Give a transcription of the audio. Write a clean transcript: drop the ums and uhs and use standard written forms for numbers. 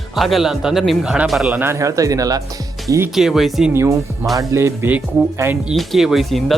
ಆಗಲ್ಲ ಅಂತಂದರೆ ನಿಮ್ಗೆ ಹಣ ಬರಲ್ಲ. ನಾನು ಹೇಳ್ತಾ ಇದ್ದೀನಲ್ಲ, eKYC ನೀವು ಮಾಡಲೇಬೇಕು. ಆ್ಯಂಡ್ eKYCಯಿಂದ.